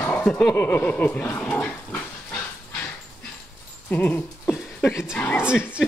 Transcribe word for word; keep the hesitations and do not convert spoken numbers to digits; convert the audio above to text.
Look at this.